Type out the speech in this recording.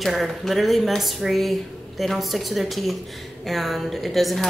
Are literally mess free. They don't stick to their teeth, and it doesn't have